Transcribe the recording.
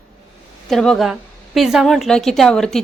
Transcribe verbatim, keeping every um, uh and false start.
तर बघा, पिझ्झा म्हटलं की त्यावरती.